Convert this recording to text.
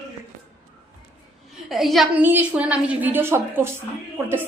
এই যে আপনি নিজে শুনেন, আমি যে ভিডিও সব করতেছি।